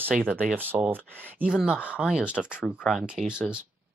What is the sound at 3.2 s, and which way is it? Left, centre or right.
Speech, centre.